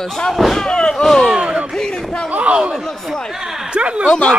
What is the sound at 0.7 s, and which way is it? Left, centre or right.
Speech, left.